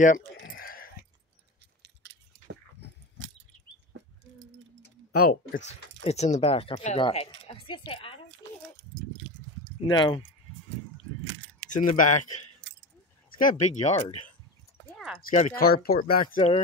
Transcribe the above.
Yep. Oh, it's in the back. I forgot. Oh, okay. I was gonna say, I don't see it. No. It's in the back. It's got a big yard. Yeah. It's got a carport back there.